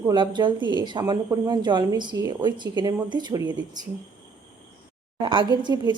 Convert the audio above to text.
গোলাপ জল দিয়ে সামান্য পরিমাণ জল মিশিয়ে ওই চিকেনের মধ্যে ছড়িয়ে দিচ্ছি। আগের যে ভেজ